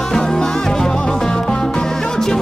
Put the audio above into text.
Mario. Don't you